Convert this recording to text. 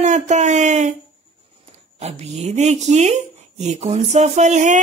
आता है। अब ये देखिए, ये कौन सा फल है?